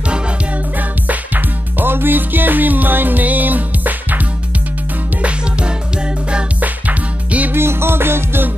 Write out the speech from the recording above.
Always carry my name, giving others the